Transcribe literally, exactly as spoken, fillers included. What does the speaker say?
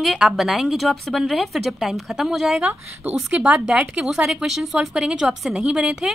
आप बनाएंगे जो आपसे बन रहे हैं, फिर जब टाइम खत्म हो जाएगा तो उसके बाद बैठ के वो सारे क्वेश्चन सॉल्व करेंगे जो आपसे नहीं बने थे।